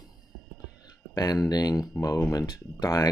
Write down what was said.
Bending moment diagram.